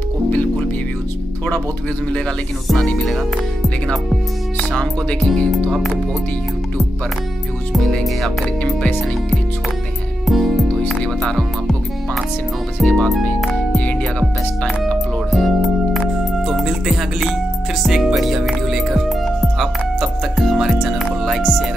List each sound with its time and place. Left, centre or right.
0.3 s music: centre
2.9 s speech: centre
3.6 s music: centre
7.7 s music: centre
10.2 s music: centre
10.9 s music: centre
12.8 s speech: centre
15.3 s music: centre
17.8 s speech: centre